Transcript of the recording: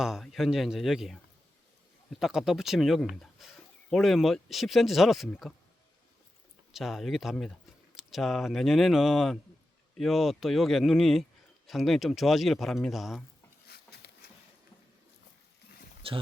현재 이제 여기에요. 딱 갖다 붙이면 여기입니다. 원래 뭐 10cm 자랐습니까? 자, 여기 답니다. 자, 내년에는 또 요게 눈이 상당히 좀 좋아지길 바랍니다. 자,